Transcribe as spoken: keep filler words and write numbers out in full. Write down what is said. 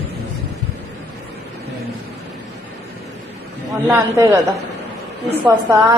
మొన్న అంతే కదా, తీసుకొస్తా.